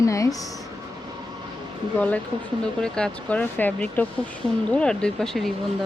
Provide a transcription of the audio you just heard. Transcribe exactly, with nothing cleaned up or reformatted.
Nice. গলায় খুব সুন্দর করে কাজ করা, ফ্যাব্রিকটাও খুব সুন্দর, আর দুই পাশে রিবন দেওয়া।